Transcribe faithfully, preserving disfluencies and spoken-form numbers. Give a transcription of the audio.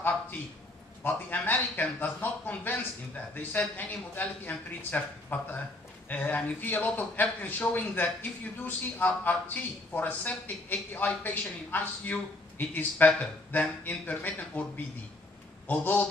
R T. But the American does not convince in that. They said any modality and treat septic. But uh, uh, يعني في a lot of evidence showing that if you do C R R T for a septic A K I patient in I C U, it is better than intermittent or B D. Although